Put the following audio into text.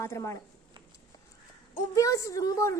മാത്രമാണ്. ഉപയോഗിച്ചിടുമ്പോൾ.